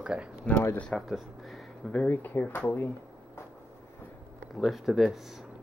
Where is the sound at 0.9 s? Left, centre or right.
Centre.